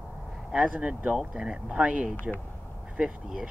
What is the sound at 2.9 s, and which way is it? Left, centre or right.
Speech, centre.